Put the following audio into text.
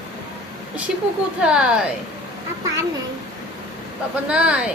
শিপু কোথায়? পাপা নাই। বাবা নাই।